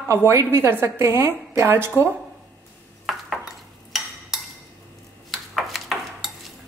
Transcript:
Avoid भी कर सकते हैं प्याज को।